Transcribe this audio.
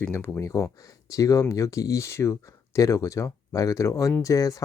있는 부분이고 지금 여기 이슈대로, 그죠? 말 그대로 언제